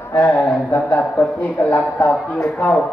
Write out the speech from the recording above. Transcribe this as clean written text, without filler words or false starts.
สำหรับคนที่กำลังต่อคิวเข้า